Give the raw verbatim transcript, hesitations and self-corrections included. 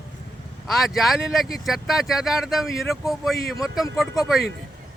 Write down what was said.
ఆ జాలీలకి చెత్త చెదార్థం ఇరుక్కుపోయి మొత్తం కొట్టుకుపోయింది.